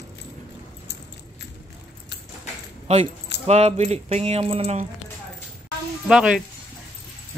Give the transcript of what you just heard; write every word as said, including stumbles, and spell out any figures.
Ay, pabili, pahingi muna ng... Bakit?